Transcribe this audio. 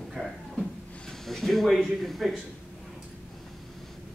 Okay. There's two ways you can fix it.